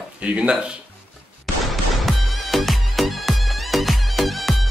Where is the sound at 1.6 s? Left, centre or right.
Centre.